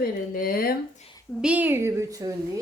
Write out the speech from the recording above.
Verelim. Bir bütün.